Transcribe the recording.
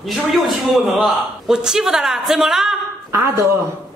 你是不是又欺负梦腾了？我欺负他了？怎么了？阿斗。